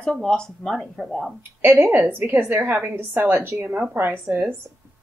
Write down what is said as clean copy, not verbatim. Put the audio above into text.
It's a loss of money for them. It is, because they're having to sell at GMO prices.